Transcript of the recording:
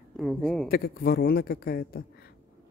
Ого. Это как ворона какая-то.